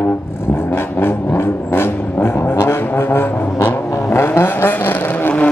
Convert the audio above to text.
(no speech)